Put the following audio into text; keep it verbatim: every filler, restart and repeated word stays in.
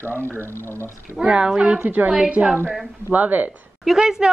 Stronger and more muscular. Yeah, we need to join the gym. Tougher. Love it. You guys know.